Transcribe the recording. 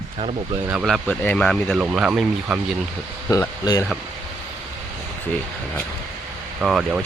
ทั้งระบบเลยนะครับ เวลาเปิดแอร์มามีแต่ลมนะครับ ไม่มีความเย็น เลยนะครับ โอเคนะครับ ก็เดี๋ยว